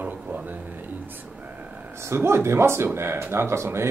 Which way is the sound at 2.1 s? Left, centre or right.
Right.